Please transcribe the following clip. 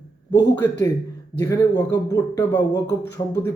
বহু ক্ষেত্রে যেখানে ওয়াকফ বোর্ডটা বা ওয়াকফ সম্পত্তি।